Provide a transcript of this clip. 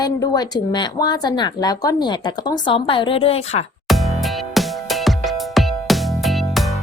ต้นด้วยถึงแม้ว่าจะหนักแล้วก็เหนื่อยแต่ก็ต้องซ้อมไปเรื่อยๆค่ะ